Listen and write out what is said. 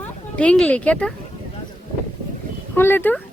ઢીંગલી કે તો હું લીધું?